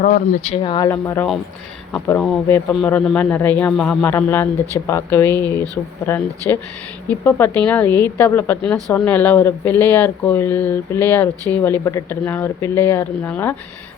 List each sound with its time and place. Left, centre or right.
0.0 s a man's voice: left; by 13.6 s centre